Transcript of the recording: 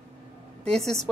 This is